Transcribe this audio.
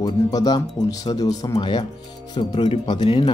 9ാം ഉത്സവ ദിവസമായ ഫെബ്രുവരി 17-നാണ്.